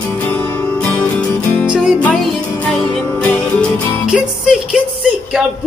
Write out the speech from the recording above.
ใช่ไหมยังไงยังไง คิดสิคิดสิกับ